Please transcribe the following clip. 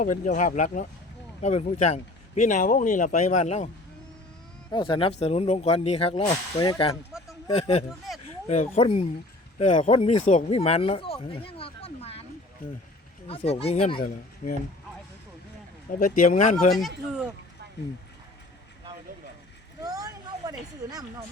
เป็นเจ้าภาพหลักเนาะ เราเป็นผู้จ้างพี่นาวงนี่ล่ะไปบ้านเรา เราสนับสนุนองค์กรดีครับเราบรรยากาศ บ่ต้องห่วงถือเลขรู้ เออคนมีโศกมีหมันเนาะ โสดก็ยังว่าคนหมาน เออมีโศกมีเงินซะละแม่น เอาไปเตรียมงานเพิ่น ยังถือ อืม เลยเฮาบ่ได้ซื้อน้ำเนาะ